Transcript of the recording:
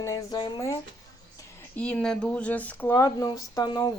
Не займе і не дуже складно встановити.